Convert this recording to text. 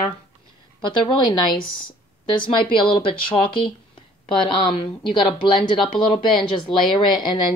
But they're really nice. This might be a little bit chalky, but you got to blend it up a little bit and just layer it, and then